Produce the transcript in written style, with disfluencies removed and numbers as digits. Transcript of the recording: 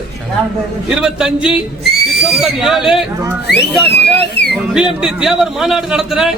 25 December 7 தென்காசியில BMT தேவர் மாநாடு நடத்துறேன்.